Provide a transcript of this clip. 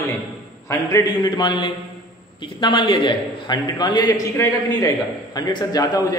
लें, 100 यूनिट मान लें कि कितना मान लिया जाए, 100 मान लिया जाए, ठीक रहेगा कि नहीं रहेगा? 100 सर ज़्यादा हो जाएगा।